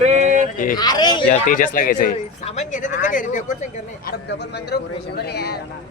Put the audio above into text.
ए, या तेजसला घ्यायचंय. सामान घेणे त्याच्या घरी डेकोरेशन करणे. अरे डबल मंदिर.